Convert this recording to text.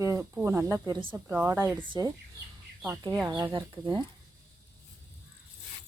பூ நல்லா பெருசாக ப்ராடாகிடுச்சு, பார்க்கவே அழகாக இருக்குது.